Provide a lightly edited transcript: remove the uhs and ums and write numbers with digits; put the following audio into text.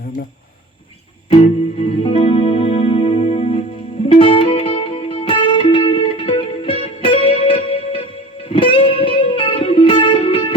นะครับนะ